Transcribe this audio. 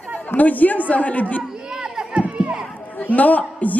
Ну є взагалі. Но.